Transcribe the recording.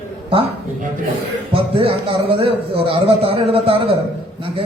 10 அங்க 60, ஒரு 66 76 வரும். நான்.